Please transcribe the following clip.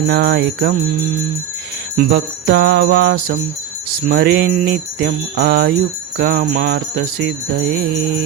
Vinayakam భక్తావాసం స్మరేన్నిత్యం ఆయుఃకామార్థసిద్ధయే.